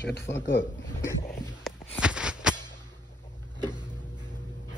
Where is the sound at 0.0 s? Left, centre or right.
Left.